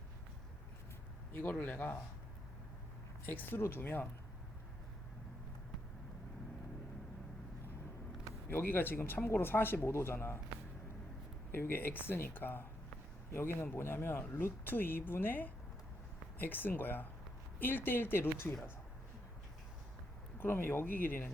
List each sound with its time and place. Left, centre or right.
1.3 s speech: left
3.2 s speech: left
8.4 s speech: left
11.5 s speech: left
20.4 s speech: left